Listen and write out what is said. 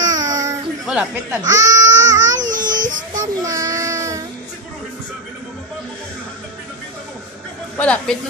Malapit na. Aalis ka na. Malapit.